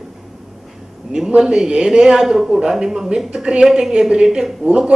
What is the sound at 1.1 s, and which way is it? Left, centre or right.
Speech, centre.